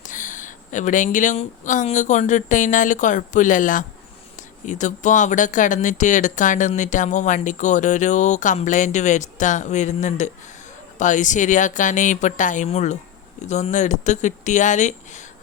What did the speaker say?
എവിടെയെങ്കിലും അങ്ങ് കൊണ്ടിട്ട് കഴിഞ്ഞാൽ കുഴപ്പമില്ലല്ലോ. ഇതിപ്പോൾ അവിടെ കിടന്നിട്ട് എടുക്കാണ്ട് നിന്നിട്ടാകുമ്പോൾ വണ്ടിക്ക് ഓരോരോ കംപ്ലൈൻറ്റ് വരുന്നുണ്ട്. അപ്പോൾ അത് ശരിയാക്കാനേ ഇപ്പോൾ ടൈമുള്ളൂ. ഇതൊന്ന് എടുത്ത് കിട്ടിയാൽ.